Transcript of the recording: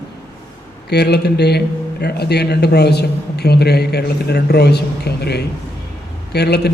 കേരളത്തിന്റെ അദ്ദേഹം രണ്ട് പ്രാവശ്യം മുഖ്യമന്ത്രിയായി. കേരളത്തിന്റെ രണ്ട് പ്രാവശ്യം മുഖ്യമന്ത്രിയായി. കേരളത്തിന്റെ.